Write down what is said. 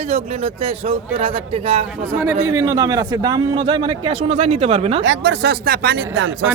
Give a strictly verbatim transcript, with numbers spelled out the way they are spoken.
ওগুলিন হচ্ছে সত্তর হাজার টাকা। মানে বিভিন্ন দামের আছে, দাম অনুযায়ী মানে ক্যাশ অনুযায়ী নিতে পারবে না? একবার সস্তা, পানির দাম।